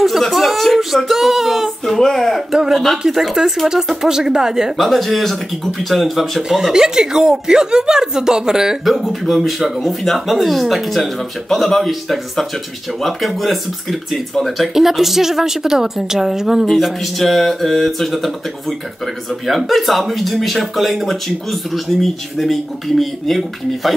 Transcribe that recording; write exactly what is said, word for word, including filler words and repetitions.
To zaczyna cieknąć po prostu, łe. Dobra, Doki, tak to jest chyba czas na pożegnanie. Mam nadzieję, że taki głupi challenge wam się podobał. Jaki głupi? On był bardzo dobry. Był głupi, bo wymyśliła go Mufina. Mam nadzieję, że taki challenge wam się podobał. Jeśli tak, zostawcie oczywiście łapkę w górę, subskrypcję i dzwoneczek. I napiszcie, że wam się podobał ten challenge, bo on był I napiszcie y, coś na temat tego wujka, którego zrobiłem. No i co, my widzimy się w kolejnym odcinku z różnymi dziwnymi, głupimi, nie głupimi, fajnymi.